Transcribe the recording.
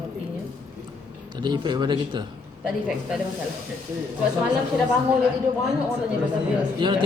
Artinya Tak ada efek kepada kita. Tak ada efek, tak ada masalah. Sebab semalam saya dah bangun, dia tidur, banyak orang tanya pasal pills. Ya.